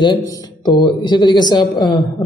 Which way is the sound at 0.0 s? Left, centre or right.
Centre.